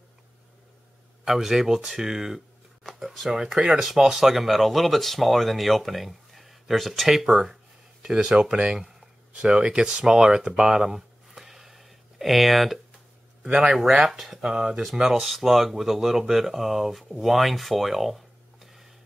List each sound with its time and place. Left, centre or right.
1.2 s speech: centre
10.8 s a sound: centre
13.4 s speech: centre
14.4 s speech: right; by 18.9 s centre